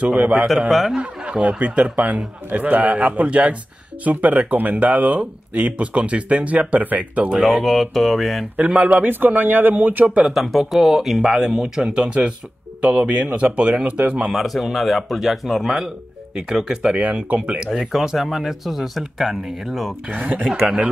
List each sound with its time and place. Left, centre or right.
0.0 s speech: right
0.6 s speech: centre
0.9 s speech: right
7.4 s speech: centre
8.5 s speech: right
10.2 s speech: centre
11.2 s speech: centre; by 14.2 s right
14.3 s speech: centre
16.9 s speech: right
17.6 s speech: centre
20.1 s speech: right
20.4 s speech: centre